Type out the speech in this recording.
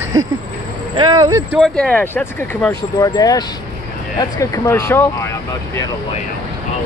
Yeah, look at DoorDash. That's a good commercial, DoorDash. Yeah. That's a good commercial. All right, I'm about to be at a light. I'll